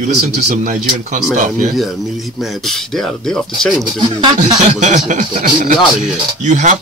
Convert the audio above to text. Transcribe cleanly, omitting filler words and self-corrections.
You listen to some Nigerian stuff, yeah? Yeah, man, they off the chain with the music. This shit was completely out of here. You have.